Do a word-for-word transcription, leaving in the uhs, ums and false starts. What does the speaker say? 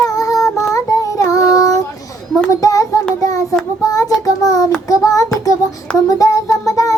മാതരാ Mamata Samatha സമുപാചകമാ മിക്കവാ തിക്കവാ Mamata Samatha.